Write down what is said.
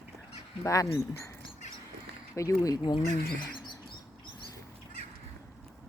บ้าน ไปอยู่อีกวงหนึ่งพู้น